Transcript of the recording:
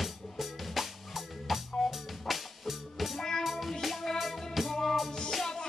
Down here at the pawn shop.